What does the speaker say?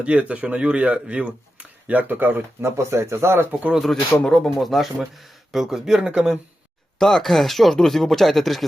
Надіятися, що на Юрія віл, як то кажуть, напасеться. Зараз покажу, друзі, що ми робимо з нашими пилкозбірниками. Так, що ж, друзі, вибачайте, трішки.